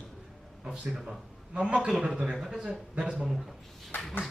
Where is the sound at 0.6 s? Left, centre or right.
Right.